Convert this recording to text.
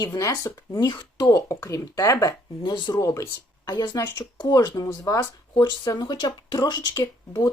Внесок ніхто, окрім тебе, не зробить. А я знаю, що кожному з вас хочеться, ну, хоча б трошечки бути.